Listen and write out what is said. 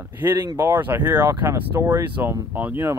Hitting bars, I hear all kind of stories on you know,